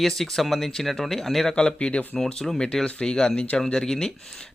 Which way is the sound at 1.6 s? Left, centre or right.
Left.